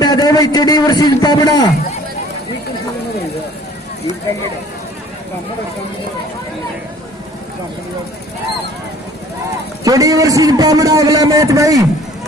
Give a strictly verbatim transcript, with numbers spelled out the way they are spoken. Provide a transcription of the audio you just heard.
भाई चिड़ी वर्सेस पाबड़ा। चिड़ी वर्सेस पाबड़ा अगला मैच भाई।